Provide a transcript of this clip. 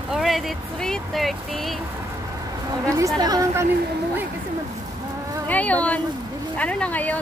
Already 3:30. Mabilis na lang kami umuwi kasi Ngayon, ano na ngayon?